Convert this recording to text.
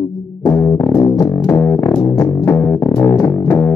(no speech)